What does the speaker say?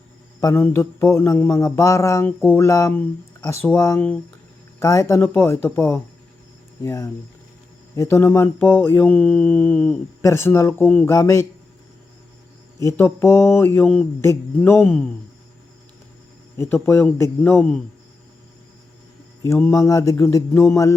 Panundot po ng mga barang, kulam, aswang, kahit ano po, ito po. Yan. Ito naman po yung personal kong gamit. Ito po yung dignom. Ito po yung dignom. Yung mga dignom-dignoman.